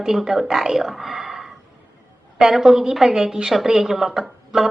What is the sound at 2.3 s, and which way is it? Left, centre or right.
A woman's voice, centre.